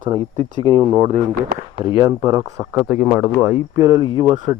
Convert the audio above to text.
ಇತ್ತೀಚೆಗೆ ನೀವು ನೋಡಿದಂಗೆ ರಿಯಾನ್ ಪರಾಗ್ ಸಖತ್ತಾಗಿ ಮಾಡಿದ್ರು. IPL ಈ ವರ್ಷ.